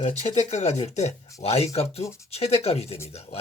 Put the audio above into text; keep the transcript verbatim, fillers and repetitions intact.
최대가 가질 때 y 값도 최대값이 됩니다.